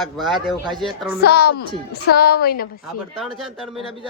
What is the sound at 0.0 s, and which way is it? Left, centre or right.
A woman's voice, centre.